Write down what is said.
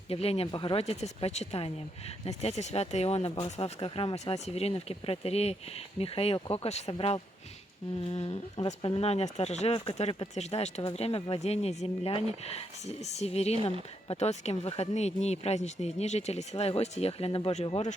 Явление Богородицы с почитанием. Настоятель Свято-Иоанна Богословского храма села Севериновки протоиерей Михаил Кокош собрал воспоминания старожилов, которые подтверждают, что во время владения земляне Северином Потоцким в выходные дни и праздничные дни жители села и гости ехали на Божью гору.